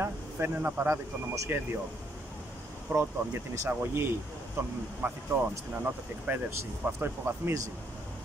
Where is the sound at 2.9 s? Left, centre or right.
Right.